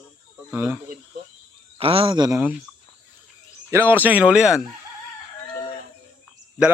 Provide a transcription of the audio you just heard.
Pag bukid po. Ah, ganun. Ilang oras yung hinuli yan?